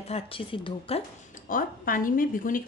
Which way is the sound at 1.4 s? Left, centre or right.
Left.